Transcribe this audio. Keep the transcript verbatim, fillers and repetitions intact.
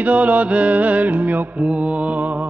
Idolo del mio cuore.